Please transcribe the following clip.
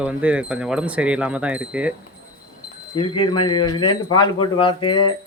வந்து கொஞ்சம் உடம்பு சரியில்லாமல் தான் இருக்குது. இதுக்கு இது மாதிரி இதுலேருந்து பால் போட்டு வளர்த்து.